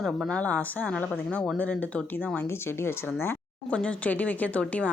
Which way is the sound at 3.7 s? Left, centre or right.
Left.